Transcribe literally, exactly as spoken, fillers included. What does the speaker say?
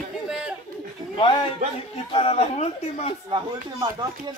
Vaya, y, y para las últimas. Las últimas dos tienen.